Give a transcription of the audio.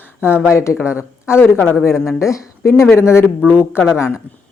Violet colour, അതൊരു colour വരുന്നുണ്ട്. പിന്നെ വരുന്നത് ഒരു ബ്ലൂ കളറാണ്.